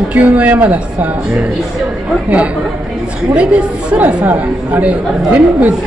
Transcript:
急の山だしさ、ね、それですらさ、あれ全部。